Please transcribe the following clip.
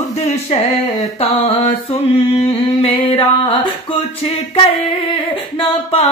शैतान सुन मेरा कुछ कर ना।